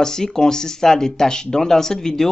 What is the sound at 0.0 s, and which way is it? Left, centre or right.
Speech, centre.